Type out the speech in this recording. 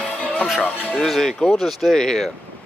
I'm shocked. It is a gorgeous day here.